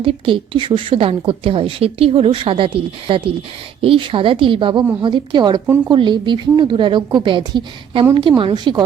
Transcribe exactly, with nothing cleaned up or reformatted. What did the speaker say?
মহাদেবকে একটি শস্য দান করতে হয়, সেটি হলো সাদা তিল। সাদা তিল এই সাদা তিল বাবা মহাদেবকে অর্পণ করলে বিভিন্ন দুরারোগ্য ব্যাধি, এমনকি মানসিক।